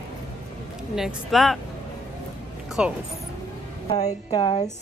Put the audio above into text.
Next stop, Kohl's. Alright guys.